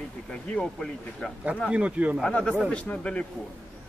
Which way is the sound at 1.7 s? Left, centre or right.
Centre.